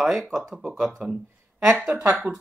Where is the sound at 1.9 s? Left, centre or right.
Right.